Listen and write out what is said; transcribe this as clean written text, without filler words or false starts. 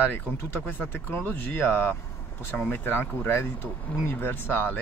Con tutta questa tecnologia possiamo mettere anche un reddito universale.